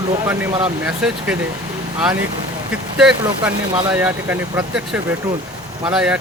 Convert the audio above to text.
लोकांनी मला मेसेज केले आणि कित्येक लोकांनी मला या ठिकाणी प्रत्यक्ष भेटून मला या.